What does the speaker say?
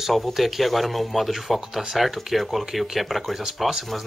Pessoal, voltei aqui, agora o meu modo de foco tá certo, que eu coloquei o que é para coisas próximas,